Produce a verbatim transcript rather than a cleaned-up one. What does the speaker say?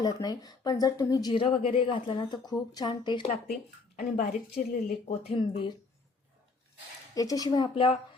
घालत नाही, पण जर तुम्ही जिरं वगैरे घातलं ना तर खूप छान टेस्ट लागते. आणि बारीक चिरलेली कोथिंबीर. याच्याशिवाय आपल्या.